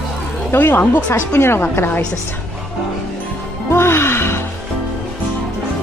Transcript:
여기 왕복 40분이라고 아까 나와 있었어. 와.